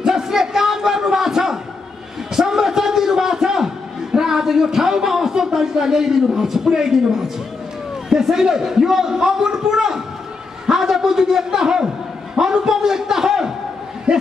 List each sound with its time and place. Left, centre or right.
0.0 s crowd: centre
2.3 s a sound: centre
8.1 s a man's voice: centre